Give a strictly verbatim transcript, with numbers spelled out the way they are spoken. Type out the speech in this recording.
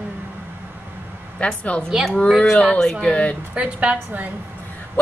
That smells Yep, really Birchbox one. good. Birchbox one.